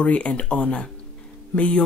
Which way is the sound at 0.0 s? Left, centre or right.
Left.